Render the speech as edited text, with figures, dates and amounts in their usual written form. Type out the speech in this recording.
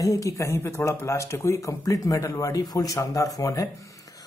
नहीं कि कहीं पे थोड़ा प्लास्टिक हुई, complete metal body, full शानदार फोन है।